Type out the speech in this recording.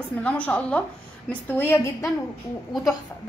بسم الله ما شاء الله مستوية جدا وتحفه.